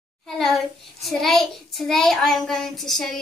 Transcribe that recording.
Hello, today I am going to show you.